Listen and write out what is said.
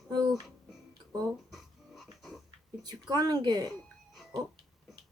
아이고, 집 가는 게, 어?